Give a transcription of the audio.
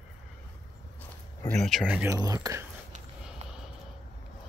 We're gonna try and get a look.